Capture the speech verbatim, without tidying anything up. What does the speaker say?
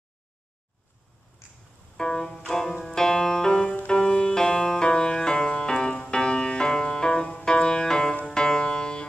(no speech)